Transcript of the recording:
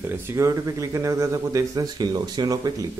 करें। सिक्योरिटी पे क्लिक करने के बाद आपको देख सकते हैं स्क्रीन लॉक पे क्लिक।